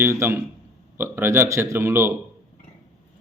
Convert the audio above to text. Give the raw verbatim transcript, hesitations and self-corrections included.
జీవితం ప్రజాక్షేత్రంలో.